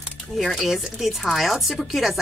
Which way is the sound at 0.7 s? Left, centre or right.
Centre.